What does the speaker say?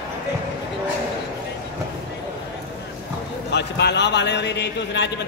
បើច្បាស់ល្អបាទលេរីទស្សនាជា។